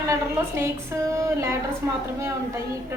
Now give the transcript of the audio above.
ల్యాడర్లో snakes ladders మాత్రమే ఉంటాయి. ఇక్కడ.